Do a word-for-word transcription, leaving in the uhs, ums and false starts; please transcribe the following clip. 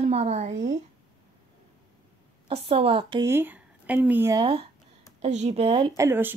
المراعي، السواقي، المياه، الجبال، العشب.